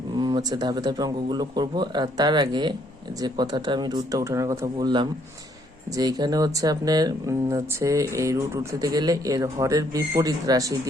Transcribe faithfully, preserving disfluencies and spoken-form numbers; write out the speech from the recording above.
হচ্ছে ধাপে ধাপে অঙ্কগুলো করব। আর তার আগে যে কথাটা আমি রুটটা ওঠানোর কথা বললাম, যে এখানে হচ্ছে আপনার হচ্ছে এই রুট উঠাতে গেলে এর হরের বিপরীত রাশি।